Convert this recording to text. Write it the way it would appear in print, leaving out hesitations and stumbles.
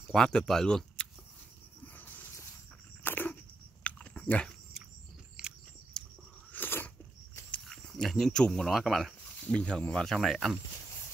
Quá tuyệt vời luôn. Đây. Đây, những chùm của nó các bạn ạ. Bình thường mà vào trong này ăn.